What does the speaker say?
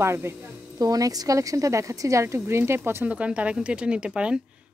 বাড়বে। তো নেক্সট কালেকশনটা দেখাচ্ছি, যারা একটু গ্রিন টাইপ পছন্দ করেন তারা কিন্তু এটা নিতে পারেন।